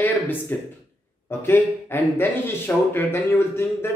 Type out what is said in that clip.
Biscuit. Okay, and then he shouted, then you will think that